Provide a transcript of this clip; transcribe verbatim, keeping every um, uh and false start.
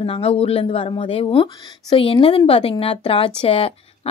இருந்தாங்க ஊர்லேருந்து வரும்போதேவும். ஸோ என்னதுன்னு பார்த்தீங்கன்னா திராட்சை.